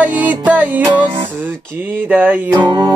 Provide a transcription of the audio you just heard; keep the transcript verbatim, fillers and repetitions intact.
いたいよ、好きだよ。